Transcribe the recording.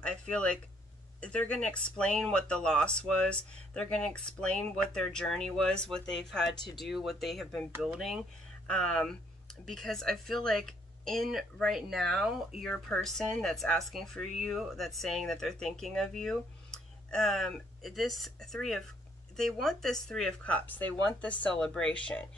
I feel like they're going to explain what the loss was. They're going to explain what their journey was, what they've had to do, what they have been building. Because I feel like in right now, your person that's asking for you, that's saying that they're thinking of you, they want this Three of Cups. They want this celebration.